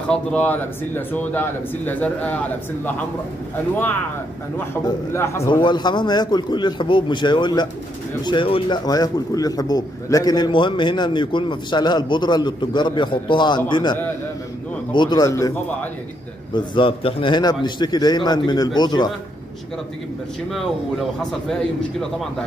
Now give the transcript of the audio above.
خضراء، على بسلة سوداء، على بسلة زرقاء، على بسلة حمراء، أنواع حبوب لا حصر. هو الحمام هياكل كل الحبوب، مش هيقول لا، مش هيقول لا، ما هياكل كل الحبوب، لكن المهم هنا ان يكون ما فيش عليها البودره اللي التجار بيحطوها عندنا. لا لا، ممنوع طبعا. البودره اللي رقابه عالية جدا. بالظبط، إحنا هنا بنشتكي دايما من البودره. الشكاره بتيجي مبرشمه، ولو حصل فيها اي مشكلة طبعا ده.